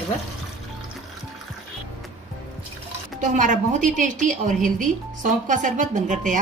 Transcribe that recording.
तो हमारा बहुत ही टेस्टी और हेल्दी सौंफ का शरबत बनकर तैयार।